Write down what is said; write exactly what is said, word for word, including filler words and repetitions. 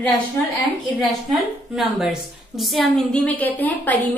Rational and irrational numbers, जिसे हम हिंदी में कहते हैं परिमेय।